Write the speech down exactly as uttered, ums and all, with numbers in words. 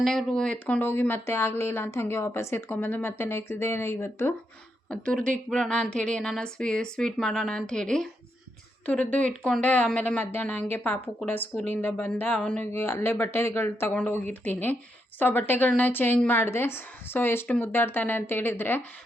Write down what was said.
ಮನೆಯವರು ಎತ್ಕೊಂಡು ಹೋಗಿ ಮತ್ತೆ ಆಗಲಿಲ್ಲ ಅಂತ ಹಾಗೆ ವಾಪಸ್ ಎತ್ಕೊಂಡ್ಬಂದು ಮತ್ತೆ ನೆಕ್ಸ್ಟ್ ಡೇ ಇವತ್ತು ತುರಿದಿಟ್ಬಿಡೋಣ ಅಂಥೇಳಿ, ಏನಾನ ಸ್ವೀ ಸ್ವೀಟ್ ಮಾಡೋಣ ಅಂಥೇಳಿ ತುರಿದು ಇಟ್ಕೊಂಡೆ. ಆಮೇಲೆ ಮಧ್ಯಾಹ್ನ ಹಂಗೆ ಪಾಪು ಕೂಡ ಸ್ಕೂಲಿಂದ ಬಂದ, ಅವನಿಗೆ ಅಲ್ಲೇ ಬಟ್ಟೆಗಳು ತಗೊಂಡು ಹೋಗಿರ್ತೀನಿ. ಸೊ ಆ ಬಟ್ಟೆಗಳನ್ನ ಚೇಂಜ್ ಮಾಡಿದೆ. ಸೊ ಎಷ್ಟು ಮುದ್ದಾಡ್ತಾನೆ ಅಂತೇಳಿದರೆ.